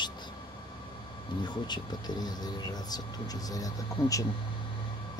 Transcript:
Не хочет батарея заряжаться. Тут же заряд окончен.